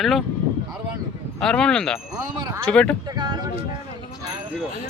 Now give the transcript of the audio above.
బండ్లు ఆరు బండ్లు ఉందా? చూపెట్టు.